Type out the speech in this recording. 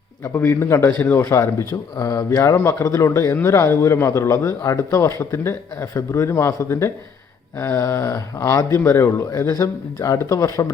അപ്പോൾ വീണ്ടും കണ്ടകശനി ദോഷം ആരംഭിച്ചു. വ്യാഴം വക്രത്തിലുണ്ട് എന്നൊരു ആനുകൂല്യം മാത്രമേ ഉള്ളൂ. അത് അടുത്ത വർഷത്തിന്റെ ഫെബ്രുവരി മാസത്തിന്റെ ആദ്യം വരെ ഉള്ളൂ. ഏകദേശം അടുത്ത വർഷം.